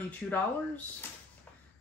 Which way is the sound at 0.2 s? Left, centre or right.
Centre.